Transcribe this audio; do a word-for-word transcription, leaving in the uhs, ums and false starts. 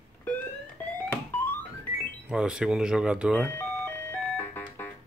Agora o segundo jogador.